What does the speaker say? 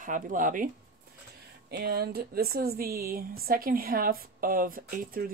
Hobby Lobby. And this is the second half of 8 through